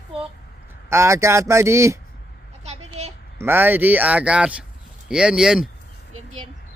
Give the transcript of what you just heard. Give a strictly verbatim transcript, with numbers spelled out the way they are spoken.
ปลูก อากาศไม่ดี อากาศไม่ดี ไม่ดีอากาศ เย็นเย็น เย็นเย็น。